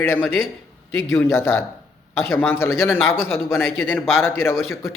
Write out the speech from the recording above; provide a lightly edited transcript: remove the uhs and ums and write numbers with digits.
मेळ्यामध्ये ते घेऊन जातात. अशा माणसाला ज्याला नागसाधू बनायचे, त्याने 12-13 वर्ष कठीण.